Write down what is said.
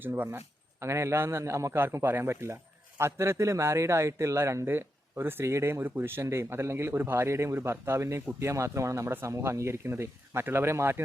എന്ന് പറഞ്ഞാൽ. അങ്ങനെയല്ല എന്ന് നമുക്ക് ആർക്കും പറയാൻ പറ്റില്ല. അത്തരത്തിൽ മാരീഡ് ആയിട്ടുള്ള ഒരു സ്ത്രീയുടെയും ഒരു പുരുഷന്റെയും അതല്ലെങ്കിൽ ഒരു ഭാര്യയുടെയും ഒരു ഭർത്താവിന്റെയും കുട്ടിയെ മാത്രമാണ് നമ്മുടെ സമൂഹം അംഗീകരിക്കുന്നത്. മറ്റുള്ളവരെ മാറ്റി.